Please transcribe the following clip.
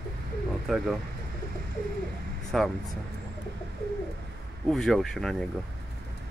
O tego samca. Uwziął się na niego.